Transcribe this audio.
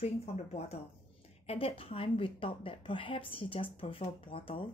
Drink from the bottle. At that time, we thought that perhaps he just preferred bottle.